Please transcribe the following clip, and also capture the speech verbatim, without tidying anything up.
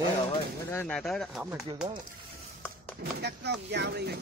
Rồi, này tới đó, hổm là chưa có. Cắt con dao đi.